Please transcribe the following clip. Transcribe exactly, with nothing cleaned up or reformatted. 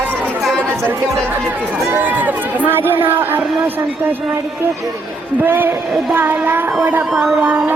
काय आणायचं केवढ्याला प्लेट ते सांग. माझे नाव अर्णव संतोष माडके. भेळ दहाला, वडापाव दहाला.